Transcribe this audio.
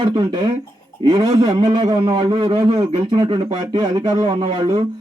ఈ రోజు ఎమ్మెల్యేగా ఉన్నవాళ్ళు, ఈ రోజు గెలిచినటువంటి పార్టీ అధికారంలో ఉన్నవాళ్ళు.